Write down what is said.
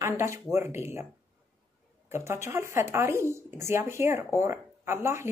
አንዳች word የለም። ገብቷችኋል? ፈጣሪ እግዚአብሔር or አላህ።